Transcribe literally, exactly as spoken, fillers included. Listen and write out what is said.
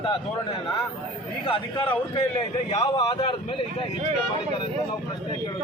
ಧೋರಣೆಯನ್ನ ಈಗ ಅಧಿಕಾರ ಅವ್ರ ಕೈಯಲ್ಲೇ ಇದೆ. ಯಾವ ಆಧಾರದ ಮೇಲೆ ಈಗ ಹೆಚ್ಚಿಗೆ ಮಾಡಿದ್ದಾರೆ ಅಂತ ನಾವು ಪ್ರಶ್ನೆ ಕೇಳೋದು.